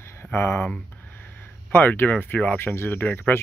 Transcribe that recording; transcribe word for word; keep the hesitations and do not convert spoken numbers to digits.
Um, probably would give him a few options, either doing compressor.